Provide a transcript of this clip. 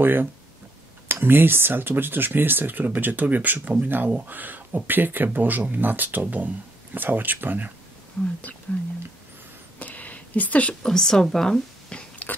Twoje miejsce, ale to będzie też miejsce, które będzie Tobie przypominało opiekę Bożą nad Tobą. Chwała Ci, Panie. Chwała Ci, Panie. Jest też osoba,